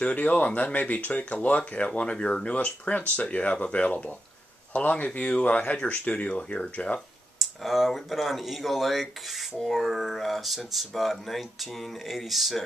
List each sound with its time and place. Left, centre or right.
0.0 s speech: left
1.9 s speech: centre
7.3 s speech: centre